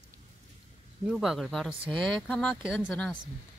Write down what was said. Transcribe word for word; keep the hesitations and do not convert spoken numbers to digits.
유박을 바로 새카맣게 얹어 놨습니다.